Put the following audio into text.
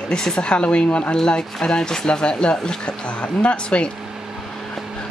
This is a Halloween one I like, and I just love it. Look at that. Isn't that sweet?